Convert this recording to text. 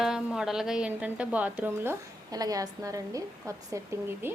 మోడల్గా ఏంటంటే బాత్రూంలో ఇలాగ వేస్తున్నారండి, కొత్త సెట్టింగ్ ఇది.